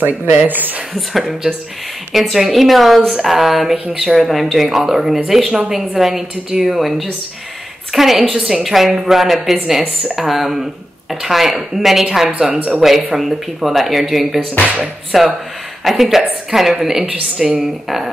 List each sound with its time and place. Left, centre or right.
0.0 s speech: right
2.1 s a woman's voice: centre
12.3 s a woman's voice: right
12.8 s a woman's voice: centre